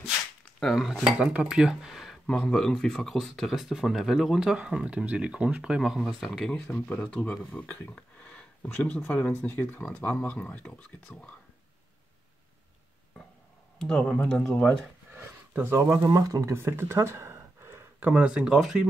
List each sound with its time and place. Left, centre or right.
0.6 s speech: centre
1.2 s speech: centre
2.2 s speech: centre
4.9 s speech: centre
6.7 s speech: centre
7.5 s a sound: left
9.1 s speech: left
13.7 s speech: centre
15.0 s a sound: right
15.9 s speech: right
16.5 s a sound: right
18.0 s speech: centre